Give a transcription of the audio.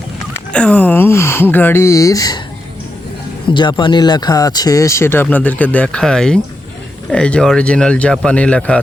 এবং গাড়ির জাপানি লেখা আছে, সেটা আপনাদেরকে দেখাই। এই যে অরিজিনাল জাপানি লেখা।